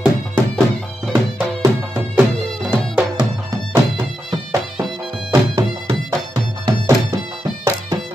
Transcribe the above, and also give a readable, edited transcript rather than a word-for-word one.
(no speech)